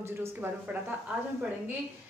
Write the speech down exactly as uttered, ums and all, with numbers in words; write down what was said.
Zeros के बारे में पढ़ा था। आज हम पढ़ेंगे।